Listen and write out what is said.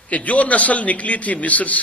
कि जो नस्ल निकली थी मिस्र।